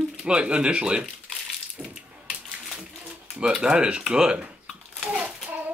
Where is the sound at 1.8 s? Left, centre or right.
Right.